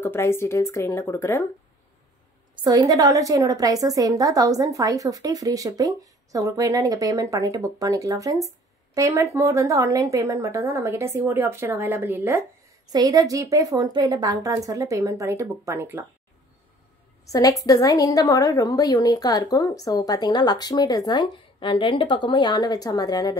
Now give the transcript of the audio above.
Price details ஸ்க்ரீனில் கொடுக்குறேன். So இந்த டாலர் செயினோட ப்ரைஸும் சேம் தான், 1550 free shipping. So உங்களுக்கு வேணால் நீங்கள் பேமெண்ட் பண்ணிவிட்டு புக் பண்ணிக்கலாம் friends. Payment mode வந்து ஆன்லைன் பேமெண்ட் மட்டும் தான், நம்மக்கிட்ட COD option available இல்லை. ஸோ இதை ஜிபே, ஃபோன்பே இல்லை பேங்க் ட்ரான்ஸ்ஃபரில் பேமெண்ட் பண்ணிவிட்டு புக் பண்ணிக்கலாம். So next design, இந்த மாடல் ரொம்ப யூனிக்காக இருக்கும். ஸோ பார்த்தீங்கன்னா லக்ஷ்மி டிசைன் அண்ட் ரெண்டு பக்கமும் யானை வச்ச மாதிரியான.